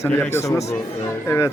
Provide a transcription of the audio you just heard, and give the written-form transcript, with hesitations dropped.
Yapıyorsunuz. Oldu. Evet.